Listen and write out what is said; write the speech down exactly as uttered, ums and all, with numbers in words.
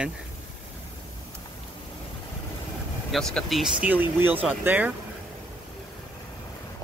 You also got the steely wheels right there.